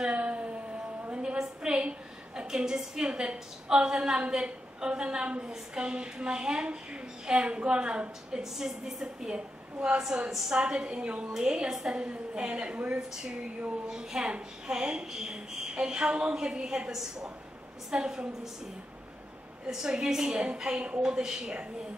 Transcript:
When he was praying, I can just feel that all the numb has come into my hand and gone out. It's just disappeared. Wow, so it started in your leg? It started in the leg. And it moved to your hand. Hand? Yes. And how long have you had this for? It started from this year. So you've been in pain all this year? Yes.